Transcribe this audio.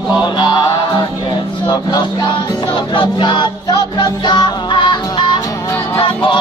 Polanie, Stokrotka, Stokrotka, Stokrotka, a.